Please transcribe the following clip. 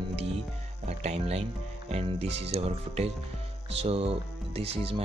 The timeline, and this is our footage. So this is my